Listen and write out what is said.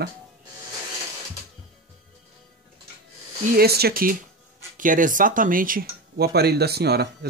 E este aqui, que era exatamente o aparelho da senhora.